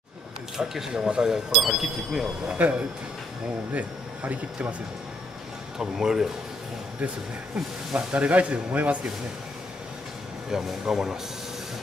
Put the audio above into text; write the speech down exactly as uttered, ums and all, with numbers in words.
たけしがまたこれ張り切っていくんやろうな。もうね、張り切ってますよ。多分燃えるやろ。ですよね。まあ誰が相手でも燃えますけどね。いや、もう頑張ります。